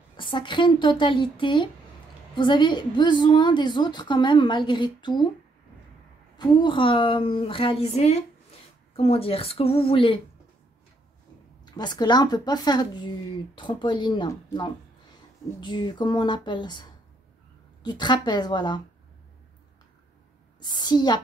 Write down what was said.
Ça crée une totalité. Vous avez besoin des autres quand même, malgré tout, pour réaliser, comment dire, ce que vous voulez. Parce que là, on ne peut pas faire du trampoline, non. Du, comment on appelle ça? Du trapèze, voilà. S'il n'y a